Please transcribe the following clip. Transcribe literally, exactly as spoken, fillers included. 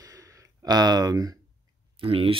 Um, I mean, you